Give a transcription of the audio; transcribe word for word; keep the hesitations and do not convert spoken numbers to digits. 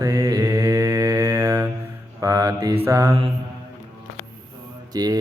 เส ปฏิสัง เจ